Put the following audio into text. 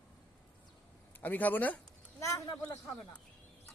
আমি খাবো না? না। না বলে খাবে না।